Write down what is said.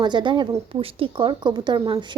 মজাদার এবং পুষ্টিকর কবুতর মাংস।